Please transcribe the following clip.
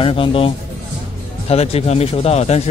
华人房东，他的支票没收到，但是。